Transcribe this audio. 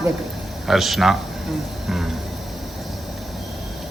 ಅರಿಶಿನ.